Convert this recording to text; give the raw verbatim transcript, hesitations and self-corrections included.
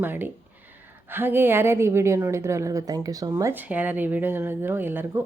ಮಾಡಿ. ಹಾಗೆ ಯಾರ್ಯಾರು ಈ ವಿಡಿಯೋ ನೋಡಿದ್ರು ಎಲ್ಲರಿಗೂ thank you so much. ಯಾರ್ಯಾರು ಈ ವಿಡಿಯೋ ನೋಡಿದ್ರು ಎಲ್ಲರಿಗೂ.